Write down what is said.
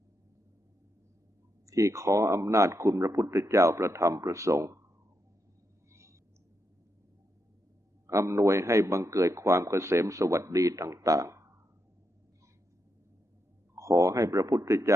ที่ขออำนาจคุณพระพุทธเจ้าพระธรรมพระสงฆ์ อำนวยให้บังเกิดความเกษมสวัสดีต่างๆ ขอให้พระพุทธเจ้า